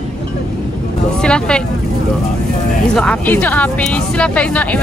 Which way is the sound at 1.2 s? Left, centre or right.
Centre.